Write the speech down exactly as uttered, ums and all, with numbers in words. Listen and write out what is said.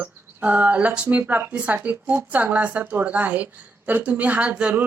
लक्ष्मी प्राप्तीसाठी खूप चांगला असा तोडगा आहे. तर तुम्ही हा जरूर.